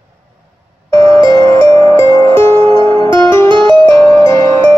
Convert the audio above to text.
(no speech)